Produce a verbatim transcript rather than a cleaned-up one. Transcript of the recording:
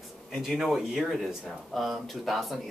And do you know what year it is now? Um, twenty.